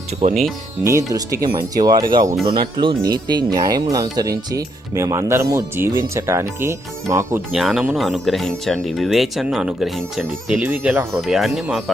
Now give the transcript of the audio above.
కొని నీ దృష్టికి మంచివారుగా ఉండునట్లు నీతి న్యాయములు అనుసరించి మేమందరము జీవించటానికి మాకు జ్ఞానమును అనుగ్రహించండి, వివేచనను అనుగ్రహించండి, తెలివిగల హృదయాన్ని మాకు.